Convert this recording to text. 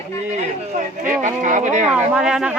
เอ๊ะปัดขาไปเนี่ย ออกมาแล้วนะคะ